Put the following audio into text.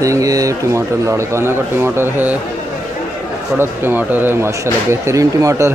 देंगे टमाटर लाड़काना का टमाटर है, कड़क टमाटर है, माशाल्लाह बेहतरीन टमाटर।